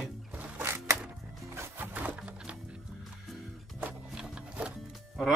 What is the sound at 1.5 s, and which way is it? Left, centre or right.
Music, right.